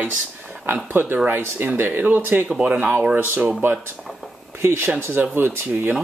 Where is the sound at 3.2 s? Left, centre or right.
Right.